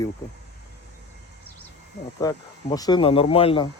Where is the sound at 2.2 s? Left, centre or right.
Centre.